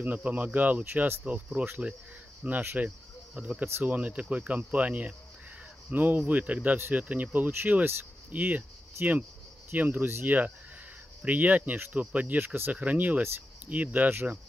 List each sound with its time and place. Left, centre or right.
0.0 s speech: right
9.7 s speech: right